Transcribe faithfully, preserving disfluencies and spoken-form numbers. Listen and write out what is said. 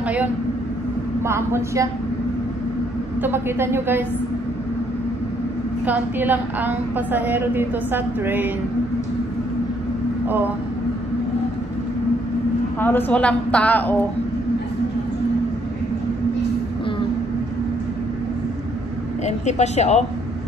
Ngayon, maambon siya. Ito makita nyo guys. Kaunti lang ang pasahero dito sa train. Oh. Halos walang tao. Mm. Empty pa siya, oh.